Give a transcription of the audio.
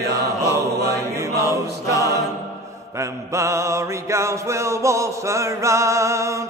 Oh, are you most done? Them Bowery gals will waltz around.